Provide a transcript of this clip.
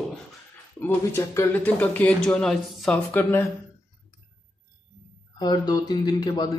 वो भी चेक कर लेते हैं। इनका केज जो है ना आज साफ़ करना है, हर 2-3 दिन के बाद।